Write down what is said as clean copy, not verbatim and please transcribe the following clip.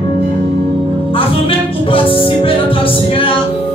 Avan menm ou patisipe nan tab Senyè a.